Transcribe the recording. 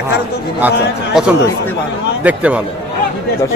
আচ্ছা আচ্ছা, পছন্দ হয়েছে, দেখতে ভালো।